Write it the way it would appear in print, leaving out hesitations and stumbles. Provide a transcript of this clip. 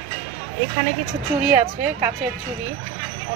এখানে কিছু চুড়ি আছে, কাচের চুড়ি।